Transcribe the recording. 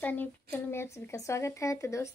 YouTube channel में आप सभी का स्वागत है। तो दोस्तों।